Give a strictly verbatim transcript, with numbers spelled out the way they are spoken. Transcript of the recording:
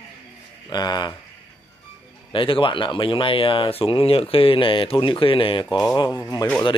À. Đấy thưa các bạn ạ, mình hôm nay xuống Nhữ Khê này, thôn Nhữ Khê này có mấy hộ gia đình.